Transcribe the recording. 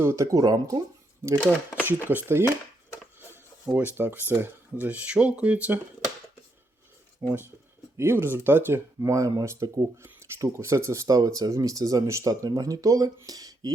Таку рамку, яка чітко стає. Ось так все защолкується. Ось. І в результаті маємо ось таку штуку. Все це ставиться в місце замість штатної магнітоли. І